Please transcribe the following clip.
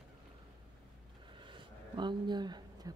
왕열.